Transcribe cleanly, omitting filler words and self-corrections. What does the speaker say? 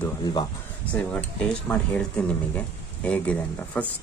ಅಲ್ವಾ? ಸೊ ಇವಾಗ ಟೇಸ್ಟ್ ಮಾಡಿ ಹೇಳ್ತೀನಿ ನಿಮಗೆ ಹೇಗಿದೆ ಅಂತ. ಫಸ್ಟ್.